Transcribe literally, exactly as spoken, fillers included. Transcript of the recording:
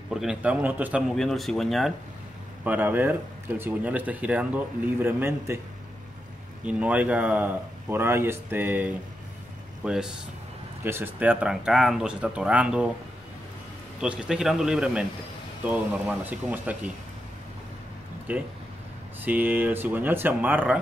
Porque necesitamos nosotros estar moviendo el cigüeñal para ver que el cigüeñal esté girando libremente y no haya por ahí este, pues, que se esté atrancando, se esté atorando. Entonces que esté girando libremente, todo normal, así como está aquí. ¿Okay? Si el cigüeñal se amarra,